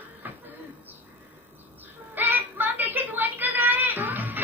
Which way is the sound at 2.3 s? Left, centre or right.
Right.